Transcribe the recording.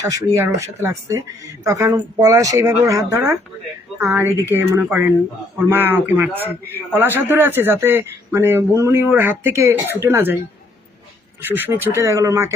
শাশুড়ি আর ওর সাথে লাগছে। তখন পলাশ এইভাবে ওর হাত ধরা, আর এদিকে মনে করেন ওর মা ওকে মারছে। পলাশ হাত ধরে আছে যাতে মানে মুনমুনি ওর হাত থেকে ছুটে না যায়। সুস্মিত ছুটে দেখা গেল ওর মাকে।